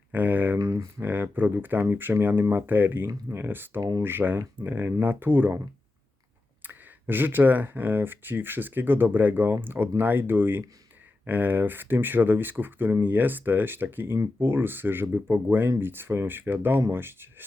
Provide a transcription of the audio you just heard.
produktami przemiany materii, z tąże naturą. Życzę Ci wszystkiego dobrego. Odnajduj w tym środowisku, w którym jesteś, takie impulsy, żeby pogłębić swoją świadomość.